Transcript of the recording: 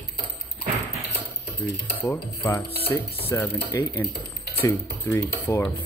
3, 4, 5, 6, 7, 8, and 2, 3, 4.